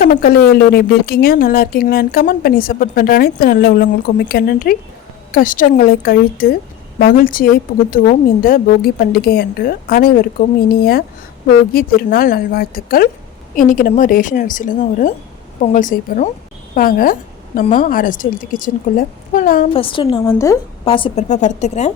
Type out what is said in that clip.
மக்களே, எல்லோரும் எப்படி இருக்கீங்க? நல்லா இருக்கீங்களான்னு கமெண்ட் பண்ணி சப்போர்ட் பண்ணுற அனைத்து நல்ல உள்ளவங்களுக்கும் மிக்க நன்றி. கஷ்டங்களை கழித்து மகிழ்ச்சியை புகுத்துவோம் இந்த போகி பண்டிகை அன்று. அனைவருக்கும் இனிய போகி திருநாள் நல்வாழ்த்துக்கள். இன்றைக்கி நம்ம ரேஷன் அரிசியில் தான் ஒரு பொங்கல் செய்ய போகிறோம். வாங்க நம்ம ஆர்எஸ்டி ஹெல்த் கிச்சனுக்குள்ளே போகலாம். ஃபஸ்ட்டு நான் வந்து பாசிப்பருப்பை வறுத்துக்கிறேன்.